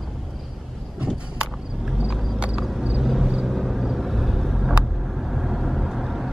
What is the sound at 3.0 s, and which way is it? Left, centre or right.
Vehicle, centre.